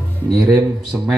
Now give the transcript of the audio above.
Ngirim semen.